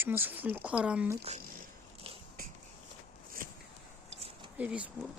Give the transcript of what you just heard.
Full karanlık. Ve biz burada.